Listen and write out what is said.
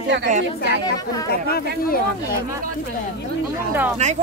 กลับมาที่ มะม่วงดอง ไหน